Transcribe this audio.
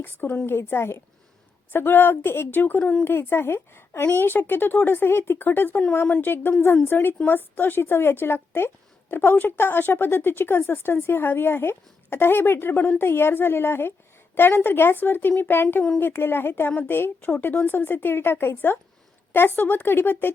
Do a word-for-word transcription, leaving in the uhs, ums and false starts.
Mix करून घ्यायचं आहे. सगळं अगदी एकजीव करून घ्यायचं आहे आणि शक्यतो थोडंसं हे तिखटच बनवा, म्हणजे एकदम झणझणीत मस्त अशी चव याची लागते. तर पाहू शकता, अशा पद्धतीची कन्सिस्टन्सी हवी आहे. आता हे बेटर बनवून तयार झालेलं आहे. त्यानंतर गॅसवरती मी पॅन ठेवून घेतलेलं आहे. त्यामध्ये छोटे दोन चमचे तेल टाकायचं. त्याचसोबत कढीपत्ते.